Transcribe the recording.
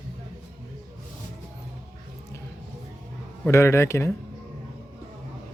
ওটা আর এটা একই না?